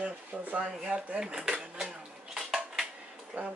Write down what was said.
Because I ain't got that many bananas. But I'm